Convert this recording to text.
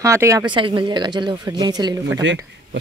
हाँ तो यहाँ पे साइज मिल जाएगा, चलो फिर यहीं से ले लो फटाफट।